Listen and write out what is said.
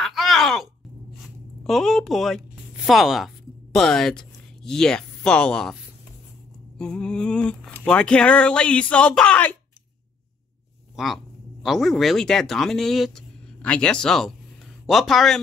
Oh! Oh boy. Fall off, bud. Yeah, fall off. Well, I can't hurt a lady, so bye! Wow. Are we really that dominated? I guess so. Well, Pirate.